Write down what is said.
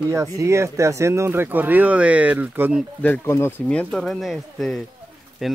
Y así, haciendo un recorrido del conocimiento, René, en